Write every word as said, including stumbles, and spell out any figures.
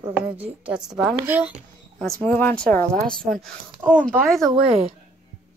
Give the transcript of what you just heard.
We're gonna do, that's the bottom view. Let's move on to our last one. Oh, and by the way,